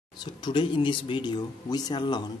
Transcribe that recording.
So today in this video we shall learn